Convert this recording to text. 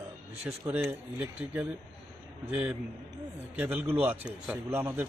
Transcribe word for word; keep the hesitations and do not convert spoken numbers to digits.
বিশেষ করে ইলেকট্রিক্যাল যে কেবলগুলো আছে, সেগুলো আমাদের।